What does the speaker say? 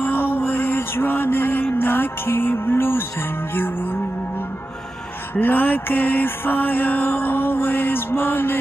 Always running, I keep losing you. Like a fire, always burning.